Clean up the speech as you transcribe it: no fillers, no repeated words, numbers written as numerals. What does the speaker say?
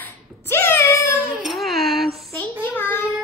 Two. Class. Thank you, Mom.